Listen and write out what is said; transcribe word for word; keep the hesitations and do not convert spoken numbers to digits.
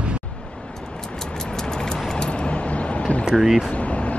Good grief.